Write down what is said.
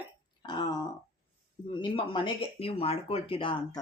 ನಿಮ್ಮ ಮನೆಗೆ ನೀವು ಮಾಡ್ಕೊಳ್ತೀರಾ ಅಂತ.